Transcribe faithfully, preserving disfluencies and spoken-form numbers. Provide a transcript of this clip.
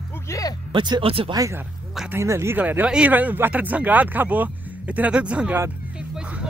O quê? Onde você, onde você vai, cara? O cara tá indo ali, galera. Ih, vai, vai atrás de zangado, acabou. Ele tem nada de zangado. Quem foi esse